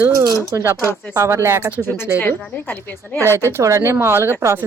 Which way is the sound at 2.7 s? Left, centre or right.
Left.